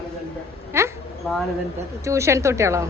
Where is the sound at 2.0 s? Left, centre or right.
Centre.